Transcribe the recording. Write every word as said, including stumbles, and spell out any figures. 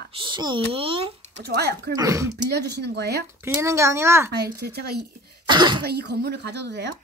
싱. 어, 좋아요. 그럼 이거 빌려주시는 거예요? 빌리는 게 아니라 아니, 제- 제가 이 제가, 제가 이 건물을 가져도 돼요?